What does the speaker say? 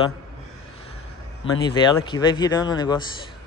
Manivela aqui vai virando o negócio.